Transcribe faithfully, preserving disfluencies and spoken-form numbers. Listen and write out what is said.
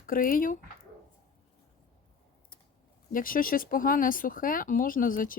Відкрию. Якщо щось погане, сухе, можна зачистити.